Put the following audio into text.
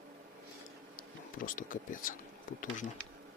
Просто капець. Потужно.